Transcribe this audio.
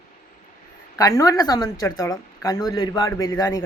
കണ്ണൂരിനെ സംബന്ധിച്ചിടത്തോളം കണ്ണൂരിൽ ഒരുപാട് ബലിദാനികൾ.